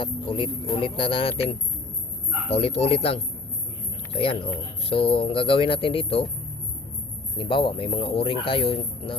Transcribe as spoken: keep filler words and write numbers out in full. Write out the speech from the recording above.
Ulit ulit na natin. Paulit-ulit lang. So ayan, oh. So ang gagawin natin dito, halimbawa may mga o-ring tayo na.